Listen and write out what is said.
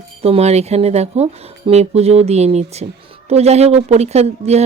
তোমার এখানে দেখো মেয়ে পুজোও দিয়ে নিচ্ছে। তো যাই হোক, ও পরীক্ষা দেওয়ার।